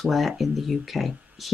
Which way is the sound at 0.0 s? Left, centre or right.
Centre.